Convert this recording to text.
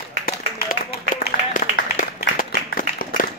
Gratuluję obopólnie.